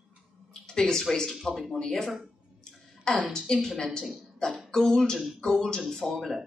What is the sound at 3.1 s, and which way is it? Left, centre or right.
Speech, centre.